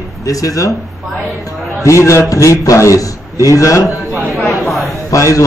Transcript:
This is a, these are three pi's. These are pi's.